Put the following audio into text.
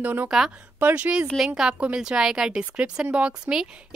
दोनों का purchase link आपको मिल जाएगा डिस्क्रिप्शन बॉक्स में।